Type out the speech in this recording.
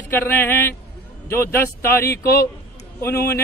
कर रहे हैं जो 10 तारीख को उन्होंने।